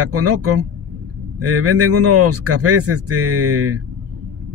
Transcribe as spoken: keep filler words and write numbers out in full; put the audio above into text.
Conoco. Eh, venden unos cafés, este.